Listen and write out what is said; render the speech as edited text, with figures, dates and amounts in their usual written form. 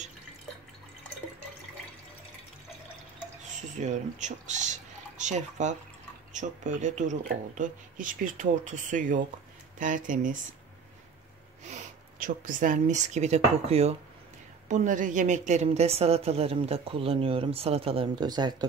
Süzüyorum. Çok şeffaf, çok böyle duru oldu. Hiçbir tortusu yok. Tertemiz. Çok güzel, mis gibi de kokuyor. Bunları yemeklerimde, salatalarımda kullanıyorum. Salatalarımda özellikle.